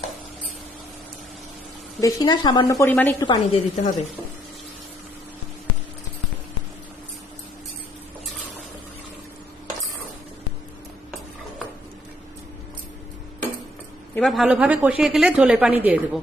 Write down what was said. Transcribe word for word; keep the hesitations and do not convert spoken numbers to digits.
বেশি না, সামান্য পরিমাণে একটু পানি দিয়ে দিতে হবে। এবার ভালোভাবে কষিয়ে গেলে ঝোলের পানি দিয়ে দেবো।